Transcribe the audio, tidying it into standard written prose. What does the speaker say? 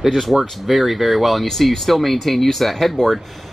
It just works very, very well. And you see, you still maintain use of that headboard.